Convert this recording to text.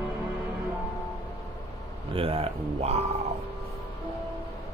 Look at that. Wow.